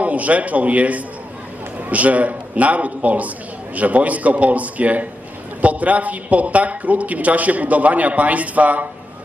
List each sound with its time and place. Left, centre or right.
0.0 s a man's voice: right